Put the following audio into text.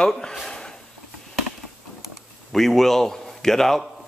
We will get out.